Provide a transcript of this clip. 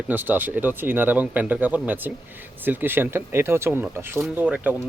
আসে। এটা হচ্ছে ইনার এবং প্যান্টের কাপড় ম্যাচিং, সিল্কি শ্যান্টেন। এটা হচ্ছে অন্যটা, সুন্দর একটা।